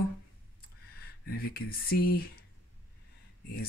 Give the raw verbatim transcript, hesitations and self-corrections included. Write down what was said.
And if you can see, there's